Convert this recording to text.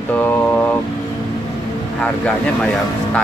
Untuk harganya mah ya.